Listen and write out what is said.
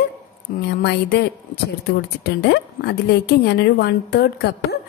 മൈദ ചേർത്ത് കൊടുത്തിട്ടുണ്ട്. അതിലേക്ക് ഞാനൊരു 1/3 കപ്പ്